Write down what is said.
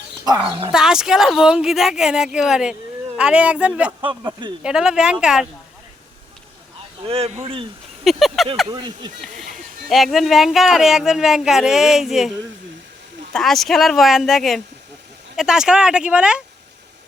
তাস খেলার ভঙ্গি দেখেন একেবারে। আরে একজন এটা হলো ব্যাংকার, একজন ব্যাংকার আর একজন ব্যাংকার। এই যে তাস খেলার বয়ান দেখেন। এ তাস খেলার এটা কি বলে?